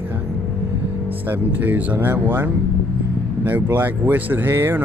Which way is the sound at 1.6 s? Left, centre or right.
Right.